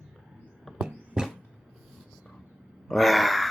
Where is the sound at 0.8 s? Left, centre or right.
Centre.